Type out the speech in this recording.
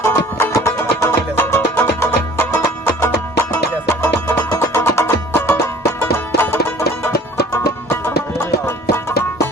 (no speech)